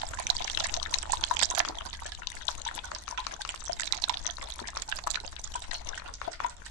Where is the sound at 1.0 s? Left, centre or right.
Right.